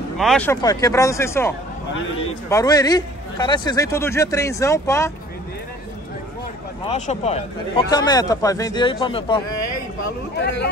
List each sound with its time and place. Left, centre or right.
0.2 s a man's voice: centre
2.5 s a man's voice: centre
6.9 s a man's voice: centre
9.6 s a sound: left